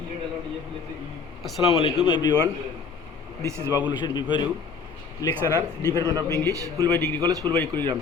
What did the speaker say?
Assalamu alaikum everyone. This is Babul Hossain before you, lecturer, Department of English, Phulbari Degree College, Phulbari, Kurigram.